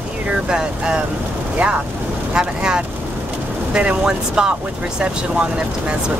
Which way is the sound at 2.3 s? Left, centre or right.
Centre.